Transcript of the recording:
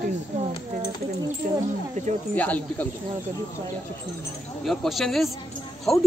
त्याच्यावर सगळे नृत्य ना, त्याच्यावर तुम्ही Yeah, I'll become. तुम्हाला कधीच पायाला चिकटणार नाही. Your question is how do